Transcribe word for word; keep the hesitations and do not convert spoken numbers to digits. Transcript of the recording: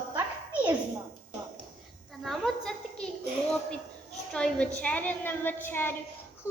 Так пізно? Та нам оце такий клопіт, що й вечеря не вечерю.